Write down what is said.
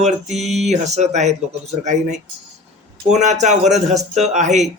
वरती हसत आहेत लोक, दुसरं काही नाही. कोणाचा वरद हस्त आहे?